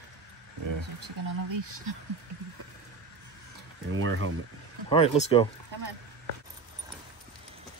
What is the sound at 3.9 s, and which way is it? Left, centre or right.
Speech, right.